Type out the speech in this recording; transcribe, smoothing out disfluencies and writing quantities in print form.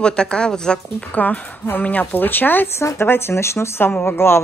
Вот такая вот закупка у меня получается. Давайте начну с самого главного.